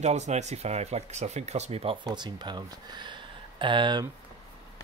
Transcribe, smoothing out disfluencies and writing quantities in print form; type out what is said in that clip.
$13.95, like I said, I think it cost me about £14.